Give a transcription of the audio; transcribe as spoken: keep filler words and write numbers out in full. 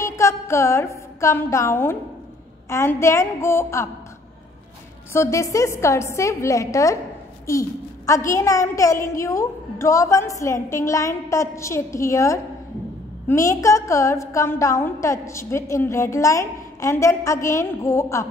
Make a curve, come down and then go up. So this is cursive letter E. Again I am telling you, draw one slanting line, touch it here, make a curve, come down, touch in red line and then again go up.